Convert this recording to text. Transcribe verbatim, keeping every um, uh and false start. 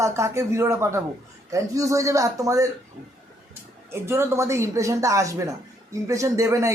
কাকে ভিডিওটা পাঠাবো, কনফিউজ হয়ে যাবে। আর তোমাদের এর জন্য তোমাদের ইমপ্রেশনটা আসবে না, ইমপ্রেশন দেবে না।